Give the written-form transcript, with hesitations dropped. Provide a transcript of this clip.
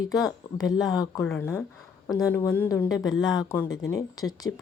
ಈಗ ಬೆಲ್ಲ ಹಾಕ್ಕೊಳ್ಳೋಣ. ನಾನು ಒಂದು ಉಂಡೆ ಬೆಲ್ಲ ಹಾಕ್ಕೊಂಡಿದ್ದೀನಿ. ಚಚ್ಚಿ.